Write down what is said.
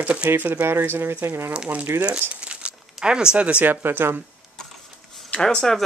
Have to pay for the batteries and everything, and I don't want to do that. I haven't said this yet, but I also have